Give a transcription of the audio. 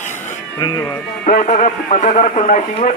Tei bagwi chwng naisingwi.